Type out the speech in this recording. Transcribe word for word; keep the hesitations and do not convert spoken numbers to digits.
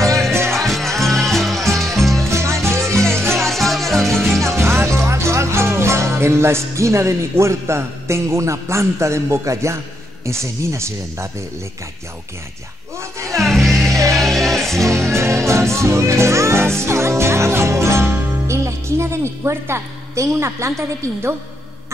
En la esquina de mi huerta tengo una planta de mbocayá. Esemina che rendápe le callao que allá. En la esquina de mi huerta tengo una planta de pindó.